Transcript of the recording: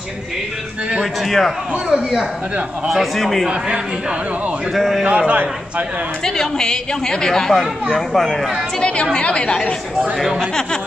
火鸡啊，沙西米，这龙虾，龙虾还未来。凉拌的呀。这个龙虾还未来啦。